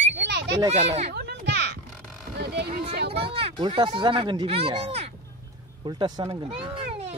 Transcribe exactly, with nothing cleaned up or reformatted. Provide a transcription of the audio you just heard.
देलाय गालाय। उल्टासो जानांगोन दि बिनिया, उल्टासो जानांगोन दि।